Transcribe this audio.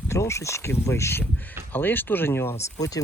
Трошечки вищим. Але є ж теж нюанс. Потім.